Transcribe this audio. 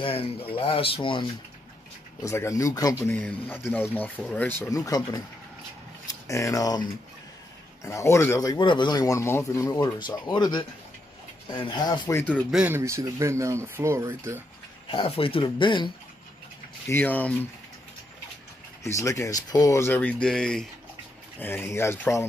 Then the last one was like a new company, and I think that was my fault, right? So a new company. And I ordered it. I was like, whatever, it's only 1 month, and let me order it. So I ordered it, and halfway through the bin, if you see the bin down the floor right there, halfway through the bin, he's licking his paws every day, and he has problems.